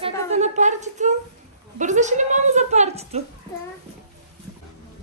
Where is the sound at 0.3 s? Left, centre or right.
Right.